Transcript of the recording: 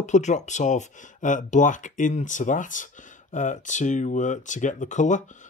Couple of drops of black into that to get the colour.